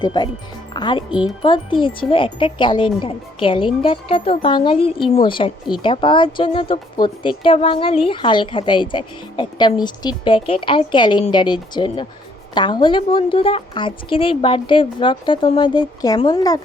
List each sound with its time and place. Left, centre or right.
0.0 s speech: centre